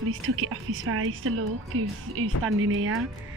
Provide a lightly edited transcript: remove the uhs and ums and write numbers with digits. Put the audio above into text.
But he's took it off his face to look who's standing here.